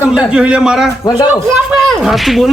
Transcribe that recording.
તું લઈ ગયો લે મારા. વળગાડો. હા, તું બોલ.